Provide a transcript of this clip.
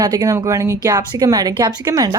അതിനകത്തേക്ക് നമുക്ക് വേണമെങ്കിൽ ക്യാപ്സിക്കം ആഡ് ചെയ്യാം. ക്യാപ്സിക്കം വേണ്ട.